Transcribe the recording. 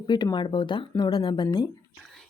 ಉಪ್ಪಿಟ್ಟು ಮಾಡ್ಬೋದಾ ನೋಡೋಣ ಬನ್ನಿ.